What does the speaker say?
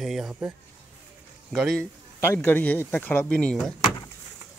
है यहाँ पे गाड़ी टाइट गाड़ी है, इतना ख़राब भी नहीं हुआ है।